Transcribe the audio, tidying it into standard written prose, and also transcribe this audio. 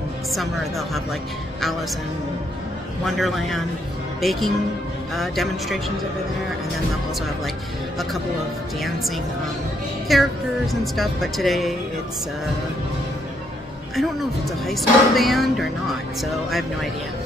Summer, they'll have like Alice in Wonderland baking demonstrations over there, and then they'll also have like a couple of dancing characters and stuff. But today it's I don't know if it's a high school band or not, so I have no idea.